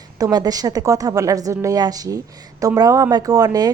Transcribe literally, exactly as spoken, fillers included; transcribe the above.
তোমাদের সাথে কথা বলার জন্যই আসি। তোমরাও আমাকে অনেক।